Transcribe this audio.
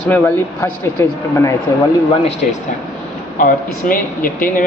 उसमें वाली first stage पे बनाए थे, वाली 1 स्टेज था, और इसमें ये 10 mm।